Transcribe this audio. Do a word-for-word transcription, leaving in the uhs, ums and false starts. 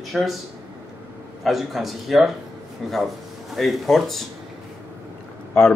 Features, as you can see here, we have eight ports, are